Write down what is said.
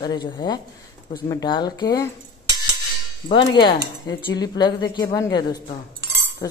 अरे जो है उसमें डाल के बन गया। ये चिली फ्लेक्स देखिए बन गया दोस्तों। तो।